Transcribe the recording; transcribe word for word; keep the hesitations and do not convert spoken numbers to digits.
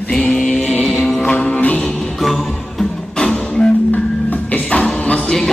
Ven conmigo. Estamos llegando.